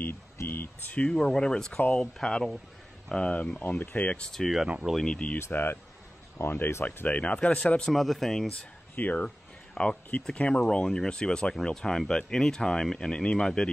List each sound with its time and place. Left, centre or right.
0.5 s a sound: left
1.1 s speech: centre; by 4.3 s left
4.3 s speech: centre
5.5 s speech: left
7.1 s speech: left
7.9 s speech: centre
8.9 s speech: left
9.8 s speech: centre